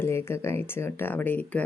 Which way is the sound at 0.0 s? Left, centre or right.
Left.